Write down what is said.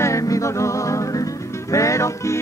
Mi dolor, pero.